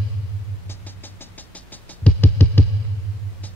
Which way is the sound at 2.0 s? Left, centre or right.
Left.